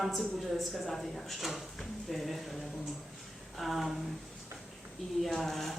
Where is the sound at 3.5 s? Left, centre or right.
Centre.